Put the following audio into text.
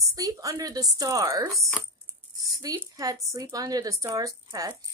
Sleep Under the Stars. Sleepet, Sleep Under the Stars Pet.